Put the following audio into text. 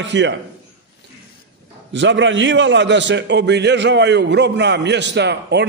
Zabranjivala da se obilježavaju grobna mjesta.